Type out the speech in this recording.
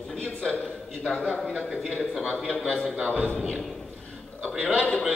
Делиться, и тогда клетка делится в ответ на сигналы извне. При раке